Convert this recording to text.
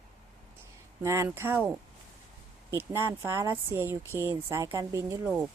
งานเข้า ปิดน่านฟ้ารัสเซียยูเครน สายการบินยุโรป